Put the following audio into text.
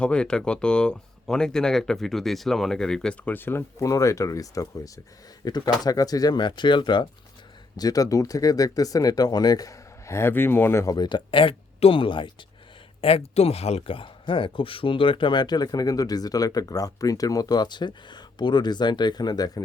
হবে। এটা গত অনেক দিন আগে একটা ভিডিও দিয়েছিলাম, অনেকে রিকোয়েস্ট করেছিলেন, পুনরায় এটা রিস্টক হয়েছে। একটু কাছাকাছি যে ম্যাটেরিয়ালটা যেটা দূর থেকে দেখতেছেন এটা অনেক হ্যাভি মনে হবে, এটা একদম লাইট, একদম হালকা। হ্যাঁ, খুব সুন্দর একটা ম্যাটেরিয়াল। এখানে কিন্তু ডিজিটাল একটা গ্রাফ প্রিন্টের মতো আছে পুরো ডিজাইনটা। এখানে দেখেন।